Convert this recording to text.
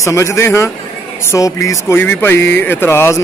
سمجھدے ہاں۔ سو پلیز کوئی وی بھائی اعتراض۔